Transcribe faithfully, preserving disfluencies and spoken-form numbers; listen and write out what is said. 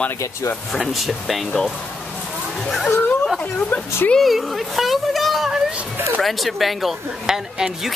Want to get you a friendship bangle. O M G! Like, oh my gosh! Friendship bangle. And and you